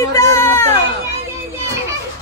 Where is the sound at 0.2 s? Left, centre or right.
Centre.